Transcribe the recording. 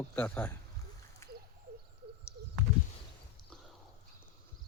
થાય.